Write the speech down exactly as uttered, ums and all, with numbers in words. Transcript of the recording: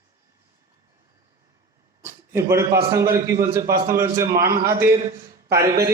এরপরে পাঁচ নম্বরে কি বলছে? পাঁচ নম্বরে হচ্ছে মানহাদের পারিবারিক।